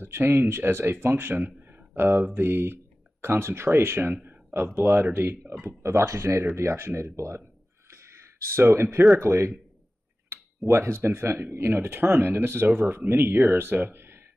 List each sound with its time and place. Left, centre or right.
0.0 s speech: right
1.4 s speech: right
4.1 s a sound: right
4.7 s speech: right
5.1 s speech: right
6.5 s speech: right
7.2 s speech: right
7.9 s a sound: right
9.1 s speech: right
10.7 s speech: right
11.0 s speech: right